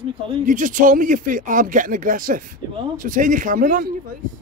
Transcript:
You just told me you feel I'm getting aggressive. You are. So turn your camera on.